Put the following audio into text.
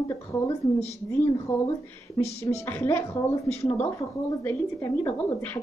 منطق خالص، مش دين خالص، مش أخلاق خالص، مش نظافة خالص. ده اللي انت بتعمليه ده غلط، دي حاجات.